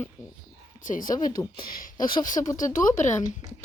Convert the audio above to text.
Цей заведу. Якщо все буде добре,